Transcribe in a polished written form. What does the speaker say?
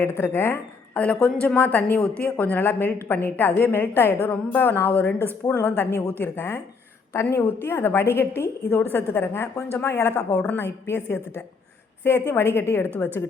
எடுத்திருக்கேன். அதில் கொஞ்சமாக தண்ணி ஊற்றி கொஞ்சம் நல்லா மெல்ட் பண்ணிவிட்டு, அதுவே மெல்ட் ஆகிடும். ரொம்ப நான் ஒரு 2 ஸ்பூன்லாம் தண்ணி ஊற்றிருக்கேன். தண்ணி ஊற்றி அதை வடிகட்டி இதோடு சேர்த்துக்கிறேங்க. கொஞ்சமாக ஏலக்காய் பவுட்ரு நான் இப்போயே சேர்த்துட்டேன். சேர்த்து வடிகட்டி எடுத்து வச்சுக்கிட்டேன்.